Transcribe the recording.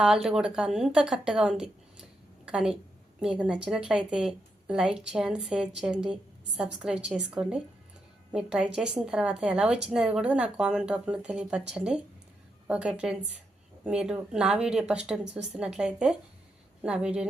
Salt కూడా అంత కరెక్ట్గా ఉంది. కానీ మీకు నచ్చినట్లయితే లైక్ చేయండి, షేర్ చేయండి, సబ్స్క్రైబ్ చేసుకోండి. మీరు ట్రై చేసిన తర్వాత ఎలా వచ్చిందని కూడా నాకు కామెంట్ రూపంలో తెలియపరచండి. ఓకే ఫ్రెండ్స్, మీరు నా video first time చూస్తున్నట్లయితే నా వీడియోని